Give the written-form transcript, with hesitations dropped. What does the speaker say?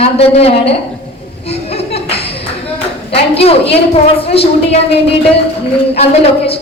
ഞാൻ തന്നെയാണ്. Thank you. ഈ ഒരു പോസ്റ്റർ ഷൂട്ട് ചെയ്യാൻ വേണ്ടിയിട്ട് അന്ന് ലൊക്കേഷൻ.